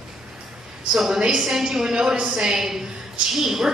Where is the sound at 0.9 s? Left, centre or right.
Centre.